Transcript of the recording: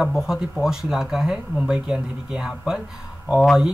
बहुत ही पॉश इलाका है मुंबई के अंधेरी के यहाँ पर। और ये।